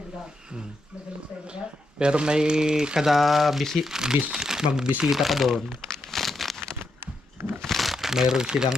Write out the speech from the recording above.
Pero may kada magbisita ka doon, mayroon silang